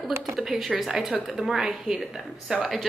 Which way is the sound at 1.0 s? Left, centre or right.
Centre.